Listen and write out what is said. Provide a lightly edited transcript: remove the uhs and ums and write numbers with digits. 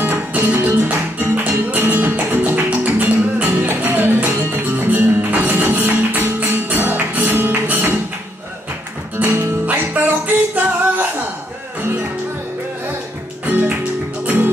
Ay, pero quita.